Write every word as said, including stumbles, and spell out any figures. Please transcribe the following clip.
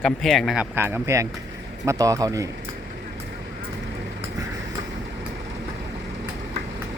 กำแพงนะครับขางกำแพง มาต่อเขานี่